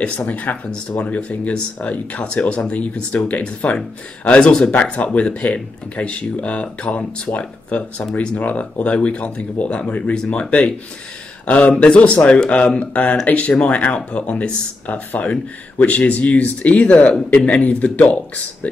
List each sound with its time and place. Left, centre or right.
0.0 s speech: left
11.4 s speech: left